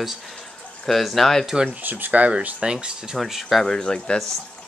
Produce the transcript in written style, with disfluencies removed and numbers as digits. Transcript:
Because now I have 200 subscribers. Thanks to 200 subscribers, like, that's